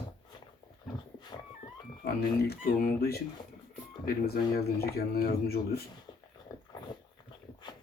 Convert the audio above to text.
Annenin ilk doğumu olduğu için elimizden geldiğince kendine yardımcı oluyoruz.